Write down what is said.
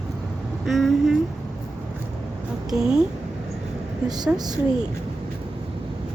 Mm-hmm. Okay. You're so sweet.